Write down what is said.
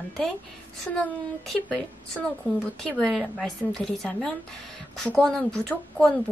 수능 공부 팁을 말씀드리자면 국어는 무조건